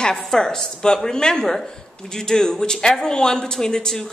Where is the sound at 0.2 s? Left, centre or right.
Centre.